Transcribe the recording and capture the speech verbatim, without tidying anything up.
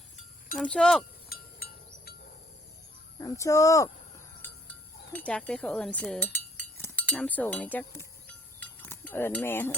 น้ำโชค น้ำโชค จักที่เขาเอิญซื้อ น้ำโชคนี่จัก เอิญแม่.